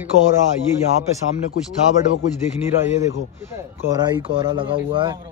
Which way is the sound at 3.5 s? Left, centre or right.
Centre.